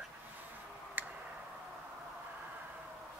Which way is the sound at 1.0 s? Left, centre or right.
Right.